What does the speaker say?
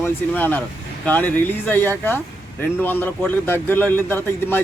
Cinema అన్నారు. కానీ release అయ్యాక 200 కోట్లకు దగ్గరలో వెళ్ళిన తర్వాత ఇది మా